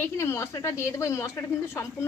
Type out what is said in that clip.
এখানে মশলাটা দিয়ে দেবো। এই মশলাটা কিন্তু সম্পূর্ণ।